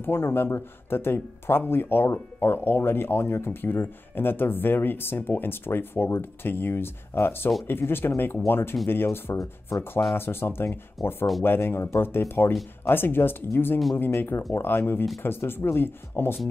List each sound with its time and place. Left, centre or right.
0.0 s speech: left
11.0 s speech: centre
11.4 s speech: left